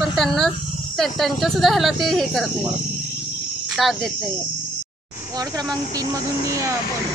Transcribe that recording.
पण त्यांना त्यांच्यासुद्धा ह्याला ते हे करत नाही, दाद देत नाही. वॉर्ड क्रमांक 3मधून मी.